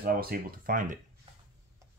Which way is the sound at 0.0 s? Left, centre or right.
Right.